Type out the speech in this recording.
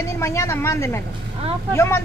Venir mañana, mándemelo. Ah, pues. Yo mandé.